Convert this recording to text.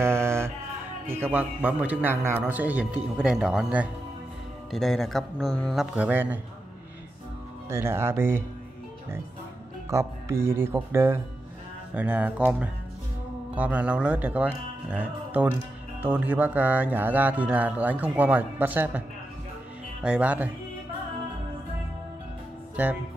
Khi các bác bấm vào chức năng nào nó sẽ hiển thị một cái đèn đỏ như đây. Thì đây là cấp lắp cửa ben này. Đây là AB. Đấy. Copy recorder. Rồi là com này. Com là lau lớt này các bác. Đấy. Tôn khi bác nhả ra thì là đánh không qua mạch bắt xếp này. Đây bát này. Chép.